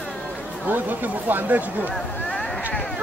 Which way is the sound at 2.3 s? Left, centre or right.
Centre.